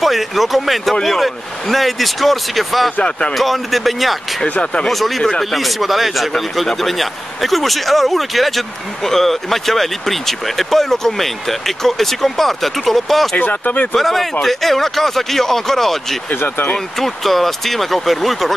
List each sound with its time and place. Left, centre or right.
0.0 s speech: centre
3.0 s speech: left
3.3 s speech: centre
13.4 s speech: left
13.9 s speech: centre
16.4 s speech: left
17.0 s speech: centre